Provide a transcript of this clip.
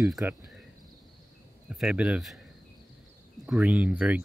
We've got a fair bit of green, very